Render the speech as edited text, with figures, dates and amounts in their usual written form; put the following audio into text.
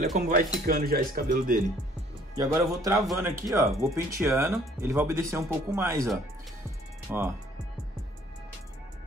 Olha como vai ficando já esse cabelo dele. E agora eu vou travando aqui, ó. Vou penteando. Ele vai obedecer um pouco mais, ó. Ó.